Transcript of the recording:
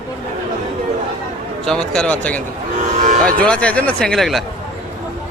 চমৎকার বাচ্চা কিন্তু। ভাই, জোড়া চাইছেন না সিঙ্গেল এগুলা?